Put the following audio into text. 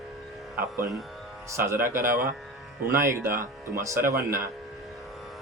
आपण साजरा करावा. पुन्हा एकदा तुम्हा सर्वांना.